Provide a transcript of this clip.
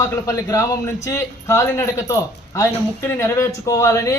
ఆకులపల్లి గ్రామం నుంచి కాలినడకతో ఆయన ముక్కుని నెరవేర్చుకోవాలని.